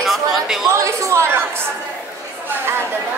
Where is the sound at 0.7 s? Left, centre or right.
Right.